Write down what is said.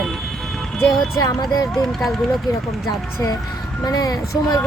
যে হচ্ছে আমাদের দিনকালগুলো কীরকম যাচ্ছে, মানে সময়।